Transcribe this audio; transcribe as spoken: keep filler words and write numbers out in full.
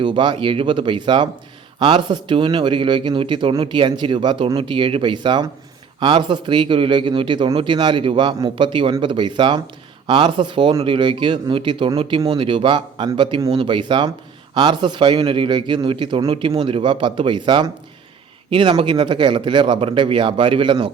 രൂപ എഴുപത് പൈസ. R S S ടുവിന് ഒരു കിലോയ്ക്ക് നൂറ്റി തൊണ്ണൂറ്റി അഞ്ച് രൂപ തൊണ്ണൂറ്റിയേഴ് പൈസ. R S S ത്രീക്ക് ഒരു കിലോയ്ക്ക് നൂറ്റി തൊണ്ണൂറ്റി നാല് രൂപ മുപ്പത്തി ഒൻപത് പൈസ. R S S ഫോറിന് ഒരു കിലോയ്ക്ക് നൂറ്റി തൊണ്ണൂറ്റി മൂന്ന് രൂപ അൻപത്തി മൂന്ന് പൈസ. R S S ഫൈവിന് ഒരു കിലോയ്ക്ക് നൂറ്റി തൊണ്ണൂറ്റി മൂന്ന് രൂപ പത്ത് പൈസ. ഇനി നമുക്ക് ഇന്നത്തെ കേരളത്തിലെ റബ്ബറിന്റെ വ്യാപാരി വില നോക്കാം.